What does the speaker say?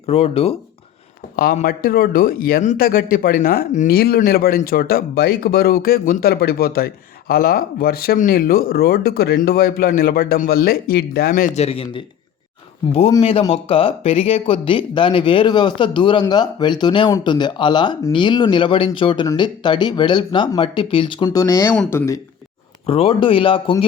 Road. ఆ మట్టి road ఎంత గట్టి పడినా నీళ్లు నిలబడిన చోట బైక్ బరువుకే గుంతలు పడిపోతాయి. అలా వర్షం నీళ్లు రోడ్డుకు రెండు వైపులా నిలబడడం వల్లే ఈ డ్యామేజ్ జరిగింది. భూమి మీద మొక్క పెరిగే కొద్దీ దాని వేరు వ్యవస్థ దూరంగా వెళ్తూనే ఉంటుంది. అలా నీళ్లు నిలబడిన చోటు నుండి తడి వెడల్పున మట్టి పీల్చుకుంటూనే ఉంటుంది. రోడ్డు ఇలా కుంగి.